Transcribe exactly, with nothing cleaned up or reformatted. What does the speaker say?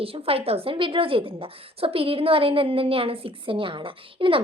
ശേഷം five thousand withdraw ചെയ്തിട്ടുണ്ട്. So period എന്ന് പറയുന്നത് എന്ത് തന്നെയാണ്? സിക്സ് തന്നെയാണ്. ഇനി.